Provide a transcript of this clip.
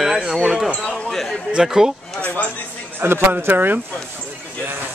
I want to go. Yeah. Is that cool? And the planetarium? Yeah.